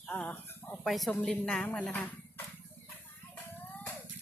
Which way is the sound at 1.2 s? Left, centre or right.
Centre.